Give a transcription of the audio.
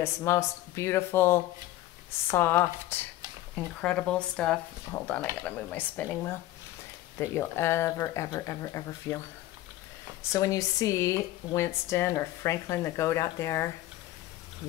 Most beautiful, soft, incredible stuff. Hold on, I gotta move my spinning wheel. That you'll ever, ever, ever, ever feel. So when you see Winston or Franklin the goat out there,